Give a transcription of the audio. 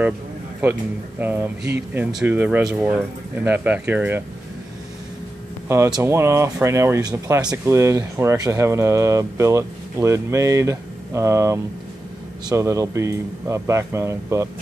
Putting heat into the reservoir in that back area. It's a one-off. Right now we're using a plastic lid. We're actually having a billet lid made so that it'll be back mounted. But